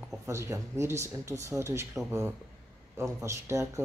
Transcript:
Auch was ich an Medis Intus hatte, ich glaube irgendwas Stärke.